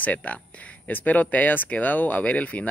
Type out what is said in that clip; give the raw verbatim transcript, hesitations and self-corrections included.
Z. Espero te hayas quedado a ver el final.